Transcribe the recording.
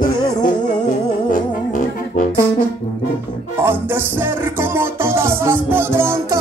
Han de ser como todas las potrancas.